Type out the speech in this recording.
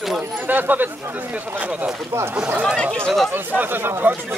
Teraz powiedz, to jest pierwsza nagroda.